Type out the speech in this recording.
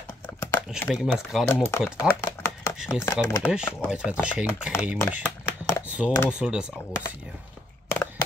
Dann schmecken wir es gerade mal kurz ab. Ich rühre es gerade mal durch. Oh, jetzt wird es schön cremig. So soll das aussehen.